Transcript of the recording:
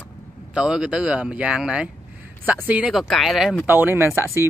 តូគឺទៅមួយយ៉ាងដែរសាក់ស៊ីនេះក៏កែដែរម៉ូតូនេះមិនមែនសាក់ស៊ី។